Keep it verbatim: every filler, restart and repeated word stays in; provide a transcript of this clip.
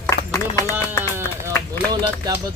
तुम्ही मला अ, बोलवलं त्याबद्दल.